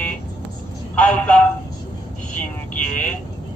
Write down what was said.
下一站新街。